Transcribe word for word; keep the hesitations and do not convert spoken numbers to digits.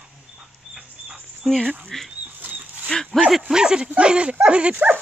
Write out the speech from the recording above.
Yeah. What is it? What is it? What is it? What is it?